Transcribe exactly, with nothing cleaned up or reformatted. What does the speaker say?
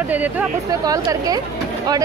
दे देते हो, आप उस पर कॉल करके ऑर्डर।